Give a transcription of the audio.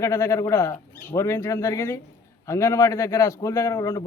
దగ్గర కూడా బోర్ వేయించడం జరిగింది. అంగన్వాడీ దగ్గర, స్కూల్ దగ్గర 2.